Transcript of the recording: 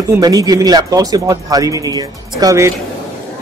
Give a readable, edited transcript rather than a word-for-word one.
To many gaming laptops ये बहुत भारी भी नहीं है। इसका वेट।